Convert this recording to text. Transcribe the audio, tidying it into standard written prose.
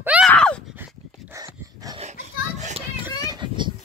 Ah!